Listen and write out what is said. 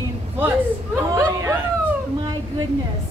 Plus comedy act. My goodness.